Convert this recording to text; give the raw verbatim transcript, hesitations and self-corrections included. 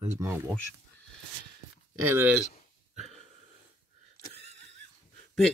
There's my wash. And there's bit.